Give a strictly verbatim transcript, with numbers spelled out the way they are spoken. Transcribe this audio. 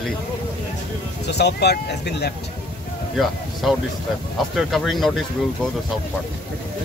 So south part has been left. Yeah, south is left. After covering northeast, we will go to south part.